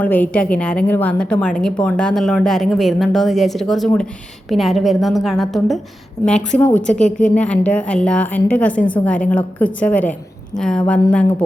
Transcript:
Wait ആക്കി, ആരെങ്കിലും വന്നിട്ട് മടങ്ങി പോകണ്ടെന്നുള്ളതുകൊണ്ട് ആരെങ്കിലും വരുന്നുണ്ടോ എന്ന് വിചാരിച്ചിട്ട് കുറച്ചും കൂടി, പിന്നെ ആരും വരുന്നൊന്നും കാണാത്തതുകൊണ്ട് മാക്സിമം ഉച്ചക്കേക്ക് തന്നെ എന്റെ കസിൻസും കാര്യങ്ങളൊക്കെ ഉച്ച വരെ വന്നങ്ങ് പോകും.